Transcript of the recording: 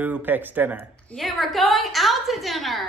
Who picks dinner? Yeah, we're going out to dinner.